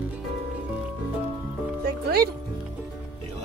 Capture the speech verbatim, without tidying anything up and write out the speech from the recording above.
Is that good?